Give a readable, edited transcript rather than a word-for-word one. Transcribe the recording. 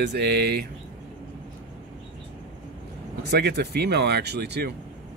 Looks like it's a female actually too.